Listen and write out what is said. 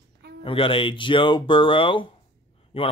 And we got a Joe Burrow. You want